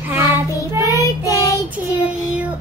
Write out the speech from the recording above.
Happy birthday to you.